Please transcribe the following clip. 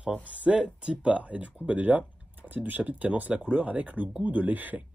Enfin, c'est y part. Et du coup, bah déjà, titre du chapitre qui annonce la couleur avec le goût de l'échec.